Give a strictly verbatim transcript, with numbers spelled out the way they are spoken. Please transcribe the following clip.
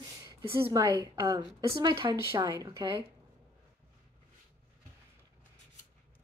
This is my, um, this is my time to shine, okay?